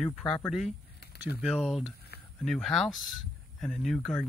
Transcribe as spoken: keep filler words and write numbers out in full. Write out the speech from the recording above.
New property to build a new house and a new garden.